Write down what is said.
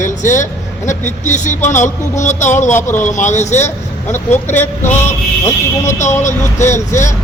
છે અને પીટીસી પણ હલકું ગુણવત્તાવાળું વાપરવામાં આવે છે અને કોન્ક્રીટ હલકી ગુણવત્તાવાળો યુઝ થયેલ છે.